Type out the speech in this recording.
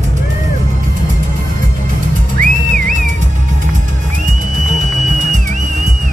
(no speech)